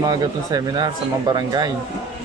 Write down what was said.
Mga ganitong seminar sa mga barangay.